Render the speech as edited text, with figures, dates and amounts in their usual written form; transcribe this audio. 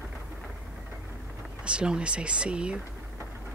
As long as they see you.